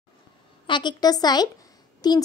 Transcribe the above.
এক একটা সাইড 3।